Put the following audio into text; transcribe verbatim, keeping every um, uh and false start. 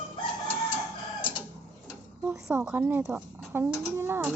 โอ้ย ฟ้าวขันแหน่เถาะ ขันลีลา